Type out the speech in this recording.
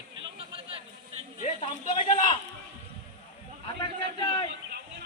ए, थांबतो कशाला? आता?